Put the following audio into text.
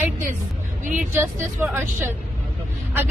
This. We need justice for Arshad.